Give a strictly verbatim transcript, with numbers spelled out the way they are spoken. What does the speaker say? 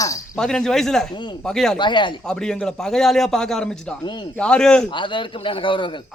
பதினஞ்சு வயசுல ம். பகையாளி. பகையாளி. அப்படி எங்களை பகையாளியா பார்க்க ஆரம்பிச்சுட்டான். ம். யாரு? அதற்கு முடியாத கௌரவர்கள்.